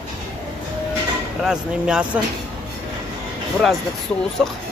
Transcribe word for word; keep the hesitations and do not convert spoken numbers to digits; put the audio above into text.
Разное мясо в разных соусах.